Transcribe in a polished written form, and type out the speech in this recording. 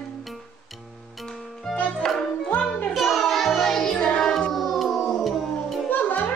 That's a wonderful W. What letter?